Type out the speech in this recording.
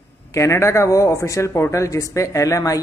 Canada का वो official portal जिसपे LMIA।